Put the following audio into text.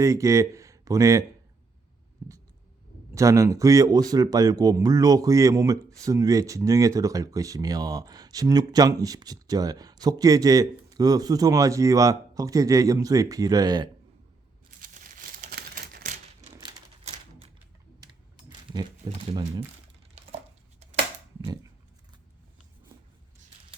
에게 보내 자는 그의 옷을 빨고 물로 그의 몸을 씻은 후에 진영에 들어갈 것이며 16장 27절 속죄제 그 수송아지와 속죄제 염소의 피를 네, 잠시만요. 네.